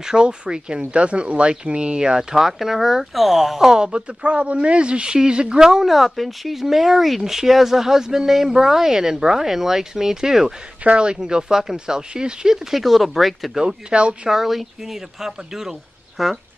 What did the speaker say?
Control freak and doesn't like me talking to her. Oh, but the problem is she's a grown-up and she's married and she has a husband named Brian, and Brian likes me too. Charlie can go fuck himself. She had to take a little break to go tell Charlie. You need a Papa Doodle. Huh?